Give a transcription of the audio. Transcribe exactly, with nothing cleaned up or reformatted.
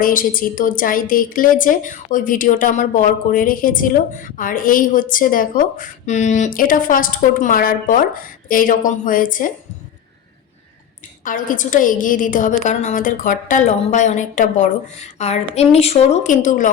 এসেছি। তো যাই দেখলে যে ওই ভিডিওটা আমার বর করে রেখেছিল। আর এই হচ্ছে দেখো, এটা ফার্স্ট কোট মারার পর এই রকম হয়েছে। আরও কিছুটা এগিয়ে দিতে হবে, কারণ আমাদের ঘরটা লম্বায় অনেকটা বড়, আর এমনি সরু কিন্তু।